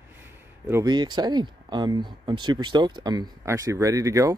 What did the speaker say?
It'll be exciting. I'm super stoked. I'm actually ready to go.